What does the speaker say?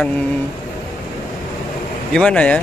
Gimana ya?